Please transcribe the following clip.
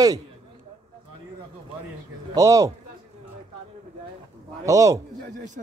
Hey. Hello. Hello.